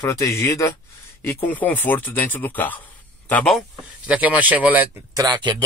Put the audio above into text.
Protegida e com conforto dentro do carro, tá bom? Isso daqui é uma Chevrolet Tracker.